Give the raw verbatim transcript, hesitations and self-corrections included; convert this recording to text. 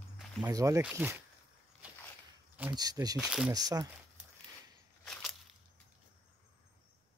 Mas olha aqui, antes da gente começar,